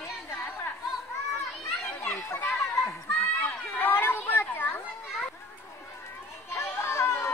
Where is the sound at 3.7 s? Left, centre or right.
Left.